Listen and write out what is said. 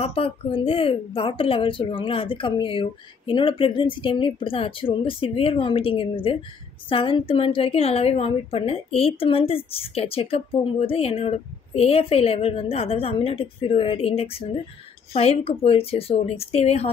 பாப்பாவுக்கு வந்து water level சொல்லுவாங்களா, அது கம்மியாயிரும். என்னோடய ப்ரெக்னென்சி டைம்லேயும் இப்படி தான் ஆச்சு. ரொம்ப சிவியர் வாமிட்டிங் இருந்தது. 7th month வரைக்கும் நல்லாவே வாமிட் பண்ணேன். 8th month checkup போகும்போது என்னோடய ஏஎஃப்ஐ லெவல் வந்து, அதாவது amniotic fluid index வந்து 5க்கு போயிடுச்சு. ஸோ நெக்ஸ்ட் டேவே.